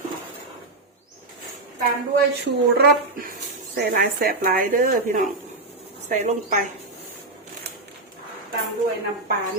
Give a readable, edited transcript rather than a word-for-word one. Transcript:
ตามด้วยชูรส ใส่หลายแสบหลายเด้อพี่น้อง ใส่ลงไป ตามด้วยน้ำปลา